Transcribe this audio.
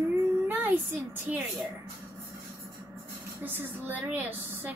Nice interior. This is literally a sick.